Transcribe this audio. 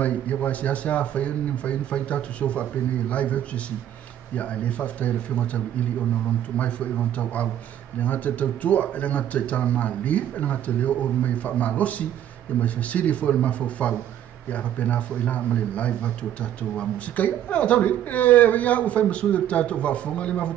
Ia aua e seasea fai ona mafai ona fai tatou show faapenei e live atu se isi. Ia ae le faafetai i le Afioga Tauiliili ona o lona tuu mai foi i lona tauau. E le gata i le tautua, e le gata i tala malie, e le gata i le oo mai e faamalosi, ia ma fesili foi o le mafaufau, ia ae faapena foi la ma le live atu o tatou musika. Ia, Tauiliili, e ia ua fai ma sui o le tatou faafofoga le.